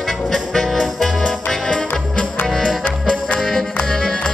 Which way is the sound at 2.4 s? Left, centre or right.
Centre.